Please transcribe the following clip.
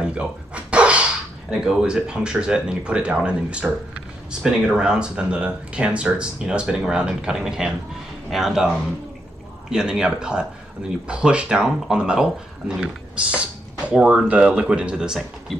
You go, and it goes, it punctures it, and then you put it down, and then you start spinning it around, so then the can starts, you know, spinning around and cutting the can. And yeah, and then you have it cut, and then you push down on the metal, and then you pour the liquid into the sink. You